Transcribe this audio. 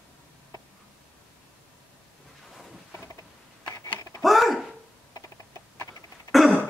はい。